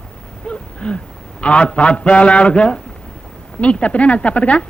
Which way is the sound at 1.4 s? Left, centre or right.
Left.